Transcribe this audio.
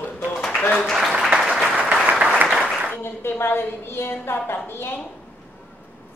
De todos ustedes. En el tema de vivienda también.